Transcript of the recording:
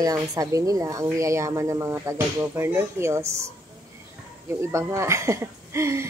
Lang sabi nila, ang yayaman ng mga taga Governor Hills. Yung iba nga,